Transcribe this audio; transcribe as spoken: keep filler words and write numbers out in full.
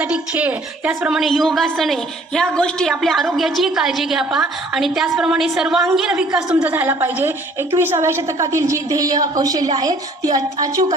खेळ, त्याचप्रमाणे योगासने, ह्या गोष्टी आपल्या आरोग्याचीही काळजी घ्या पा आणि त्याचप्रमाणे सर्वांगीण विकास तुमचा झाला पाहिजे. एकविसाव्या शतकातील जी ध्येय कौशल्य आहेत ती अचूक.